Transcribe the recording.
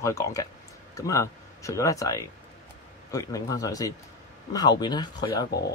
可以講嘅。咁啊，除咗咧就係，去擰翻上去先。咁後邊咧佢有一個。